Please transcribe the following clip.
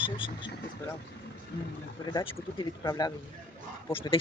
Дешевше, ніж ти збирав передачку тут і відправляв її поштою.